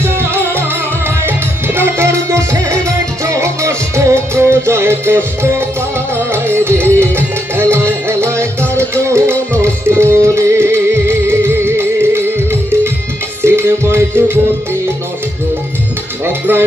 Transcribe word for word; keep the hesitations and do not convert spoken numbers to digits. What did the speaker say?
রাজার দোষে রাজ্য নষ্ট, প্রজায় কষ্ট পায় রে, হেলায় হেলায় কার্য নষ্ট রে। সিনেমায় যুবতী নষ্ট, ঝগড়ায়।